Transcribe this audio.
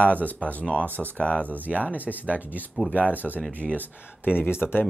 Casas, para as nossas casas, e há necessidade de expurgar essas energias, tendo em vista até